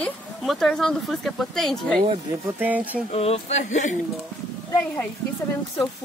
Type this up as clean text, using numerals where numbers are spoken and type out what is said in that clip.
O motorzão do Fusca é potente, Raí? Oh, é bem potente, hein? Opa! Daí, Raí, fiquei sabendo que o seu